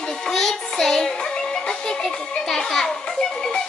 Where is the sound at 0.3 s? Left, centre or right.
Centre.